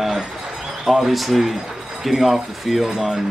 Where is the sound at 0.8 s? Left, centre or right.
Centre.